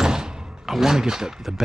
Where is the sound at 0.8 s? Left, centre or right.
Centre.